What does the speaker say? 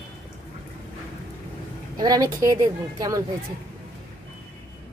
এবার আমি খেয়ে দেখব কেমন হয়েছে।